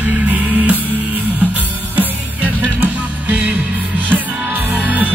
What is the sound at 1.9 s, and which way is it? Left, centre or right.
Music, right.